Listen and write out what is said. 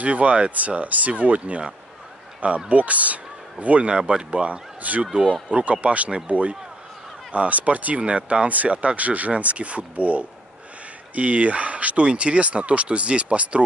Развивается сегодня бокс, вольная борьба, дзюдо, рукопашный бой, спортивные танцы, а также женский футбол. И что интересно, то что здесь построен.